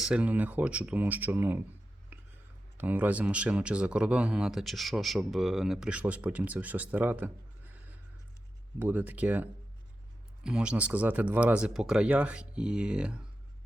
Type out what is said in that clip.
Сильно не хочу, тому що, ну, там в разі машину чи за кордон гнати, чи що, щоб не прийшлось потім це все стирати. Буде таке, можна сказати, два рази по краях і.